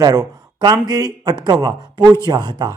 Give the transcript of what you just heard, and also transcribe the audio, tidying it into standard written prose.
કામગીરી અટકાવવા પહોંચ્યા હતા.